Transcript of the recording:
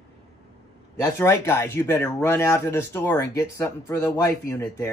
That's right, guys. You better run out to the store and get something for the wife unit there.